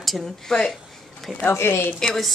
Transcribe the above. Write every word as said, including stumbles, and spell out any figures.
And But Elf made. It, it was.